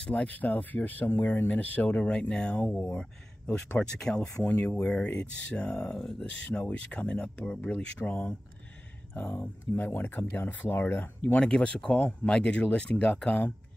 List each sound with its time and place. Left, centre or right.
0.0 s speech: centre; by 1.5 s left
1.5 s speech: left
11.3 s speech: centre